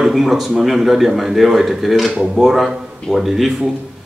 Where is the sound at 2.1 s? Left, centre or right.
Centre.